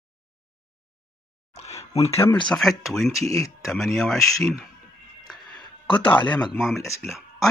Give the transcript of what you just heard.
ونكمل صفحة 28 28، قطع عليها مجموعة من الأسئلة.